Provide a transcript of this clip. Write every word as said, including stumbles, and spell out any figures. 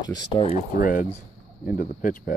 Just start your threads into the pitch pad.